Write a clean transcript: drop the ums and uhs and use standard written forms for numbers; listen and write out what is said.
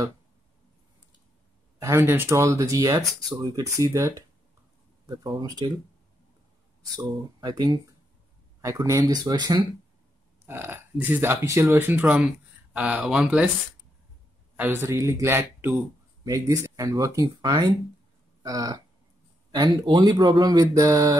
I haven't installed the GApps, so you could see that the problem still. So I think I could name this version. This is the official version from OnePlus. I was really glad to make this and working fine. And only problem with the